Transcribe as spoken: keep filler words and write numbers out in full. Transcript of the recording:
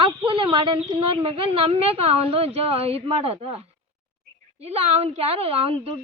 ನಾವು ಕೂಲಿ ಮಾಡಿ ತಿನ್ನೋರ್ ಮ್ಯಾಗ ನಮ್ಮ ಮ್ಯಾಗ ಅವನು ಜ ಇದು ಮಾಡೋದು ಇಲ್ಲ. ಅವ್ನ್ಗೆ ಯಾರು ಅವ್ನ ದುಡ್ಡು.